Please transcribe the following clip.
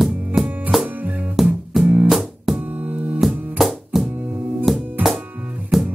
(no speech)